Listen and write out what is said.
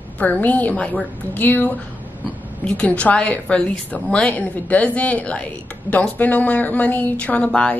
For me, it might work for you. You can try it for at least a month, and if it doesn't, like, don't spend no more money trying to buy.